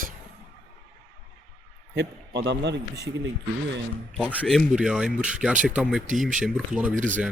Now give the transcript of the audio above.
Hep adamlar bir şekilde giriyor yani. Abi şu Ember ya, Ember gerçekten map'te iyiymiş. Ember kullanabiliriz yani.